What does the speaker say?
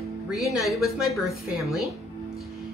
Reunited with my birth family.